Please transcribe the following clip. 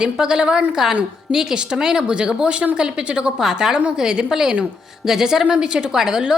వధింపగలవాణ్ణి కాను. నీకిష్టమైన భుజగభూషణం కల్పించుటకు పాతాళము వేధింపలేను. గజచర్మమిచ్చుటకు అడవుల్లో